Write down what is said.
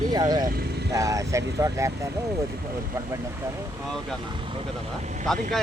చలి తోటలు వేస్తారు, వరి పంట పండిస్తారు. ఓకే అన్న, ఓకే తాత. తాత ఇంకా.